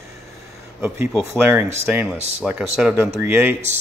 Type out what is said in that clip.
Of people flaring stainless. Like I said, I've done 3/8.